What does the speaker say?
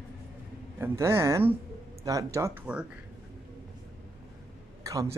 And then that ductwork comes